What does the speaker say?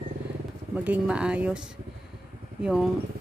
Maging maayos yung